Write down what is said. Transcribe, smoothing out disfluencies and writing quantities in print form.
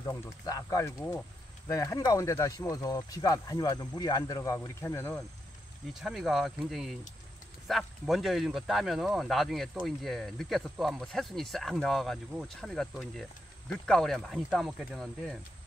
정도 싹 깔고, 그다음에 한가운데다 심어서 비가 많이 와도 물이 안 들어가고 이렇게 하면은 이 참이가 굉장히 싹 먼저 열린 거 따면은 나중에 또 이제 늦게서 또 한번 새순이 싹 나와가지고 참이가 또 이제 늦가을에 많이 따먹게 되는데.